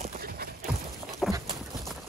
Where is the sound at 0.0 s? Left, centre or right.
Right.